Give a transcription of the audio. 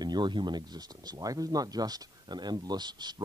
In your human existence. Life is not just an endless struggle.